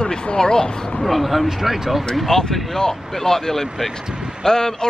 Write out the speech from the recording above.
To be far off. We're on the home straight, I think. I think we are. A bit like the Olympics. All